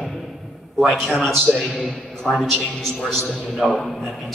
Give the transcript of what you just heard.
Who I cannot say climate change is worse than you know and be